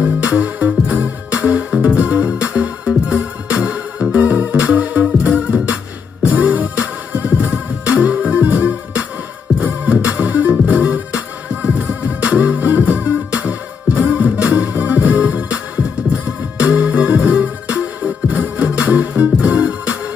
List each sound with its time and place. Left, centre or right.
0.0 s music: right